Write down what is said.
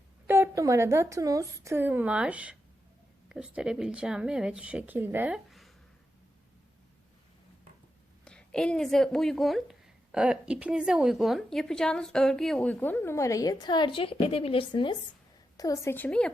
4 numarada Tunus tığım var. Gösterebileceğim mi? Evet, şu şekilde. Elinize uygun, ipinize uygun, yapacağınız örgüye uygun numarayı tercih edebilirsiniz. Tığ seçimi.